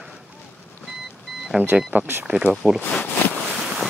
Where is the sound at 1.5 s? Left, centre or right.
Centre.